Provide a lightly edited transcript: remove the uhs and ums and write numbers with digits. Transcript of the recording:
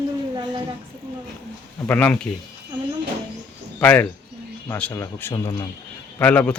আলহামদুলিল্লাহ, আল্লাহ রাখছে কোনো রকম। আপনার নাম কি? আমার নাম পায়েল। পায়েল, মাশাআল্লাহ, খুব সুন্দর নাম। পায়েল আপু।